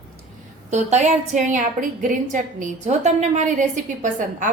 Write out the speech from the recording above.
તો તૈયાર છે અહીંયા આપણી ગ્રીન ચટણી. જો તમને મારી રેસીપી પસંદ આવે.